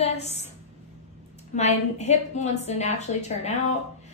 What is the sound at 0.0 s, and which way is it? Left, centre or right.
Speech, left.